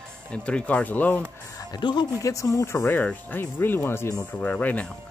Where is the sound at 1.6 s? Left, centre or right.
Left.